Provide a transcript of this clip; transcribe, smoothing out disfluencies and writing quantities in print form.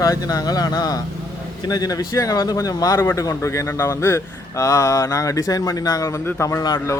காய்ச்சினாங்க. ஆனால் சின்ன சின்ன விஷயங்கள் வந்து கொஞ்சம் மாறுபட்டு கொண்டிருக்கு. என்னென்னா வந்து நாங்கள் டிசைன் பண்ணி நாங்கள் வந்து தமிழ்நாட்டில்.